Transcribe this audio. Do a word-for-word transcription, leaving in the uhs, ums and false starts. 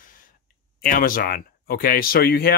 Amazon. Okay, so you have